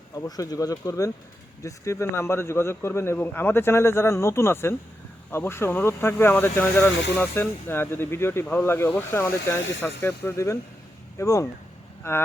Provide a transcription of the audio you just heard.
অবশ্যই যোগাযোগ করবেন, ডিসক্রিপশন নাম্বারে যোগাযোগ করবেন। এবং আমাদের চ্যানেলে যারা নতুন আছেন, অবশ্যই অনুরোধ থাকবে, আমাদের চ্যানেলে যারা নতুন আছেন, যদি ভিডিওটি ভালো লাগে অবশ্যই আমাদের চ্যানেলটি সাবস্ক্রাইব করে দেবেন এবং